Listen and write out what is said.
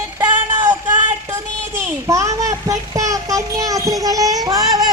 ാണോ കാട്ടുനീതി? പാവപ്പെട്ട കന്യാസ്ത്രീകളെ.